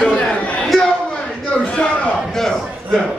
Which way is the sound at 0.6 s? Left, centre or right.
Centre.